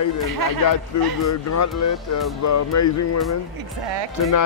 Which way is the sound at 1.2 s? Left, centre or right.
Left.